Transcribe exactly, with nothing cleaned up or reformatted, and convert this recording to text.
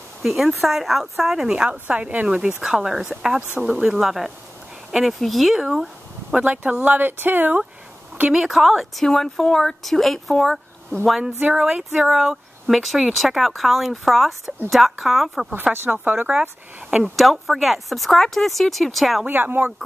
The inside outside and the outside in with these colors. Absolutely love it. And if you would like to love it too, give me a call at two one four, two eight four, one zero eight zero. Make sure you check out Colleen Frost dot com for professional photographs. And don't forget, subscribe to this YouTube channel. We got more